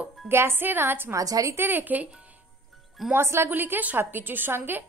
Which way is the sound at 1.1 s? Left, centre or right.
Right.